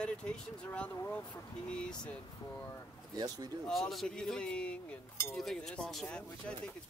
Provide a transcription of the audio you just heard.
Meditations around the world for peace and for Yes, we do. So All of do you healing and for you think it's possible? this and that, which I think is